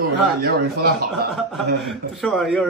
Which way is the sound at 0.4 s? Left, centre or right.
Right.